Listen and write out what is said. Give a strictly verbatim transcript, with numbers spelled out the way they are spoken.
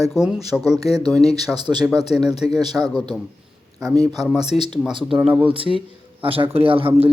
আলাইকুম সকলকে দৈনিক স্বাস্থ্যসেবা চ্যানেল থেকে স্বাগতম। আমি ফার্মাসিস্ট মাসুদ রানা বলছি। আশা করি আলহামদুলিল্লাহ।